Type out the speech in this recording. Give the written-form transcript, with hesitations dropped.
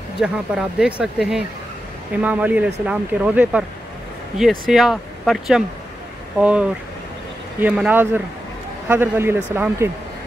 जहाँ पर आप देख सकते हैं इमाम अली अलैहिस्सलाम के रोज़े पर ये सियाह परचम और ये मनाज़िर हज़रत अली अलैहिस्सलाम के।